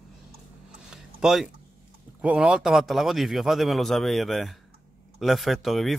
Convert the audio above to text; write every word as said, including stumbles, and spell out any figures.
Poi, una volta fatta la codifica, fatemelo sapere l'effetto che vi